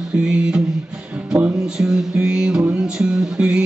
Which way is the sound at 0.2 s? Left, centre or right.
Centre.